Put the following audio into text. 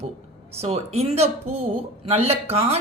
So இந்த பூ நல்ல.